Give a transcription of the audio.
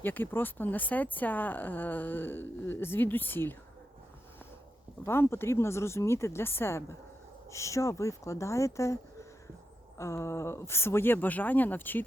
Який просто несеться звідусіль. Вам потрібно зрозуміти для себе, що ви вкладаєте в своє бажання навчитися.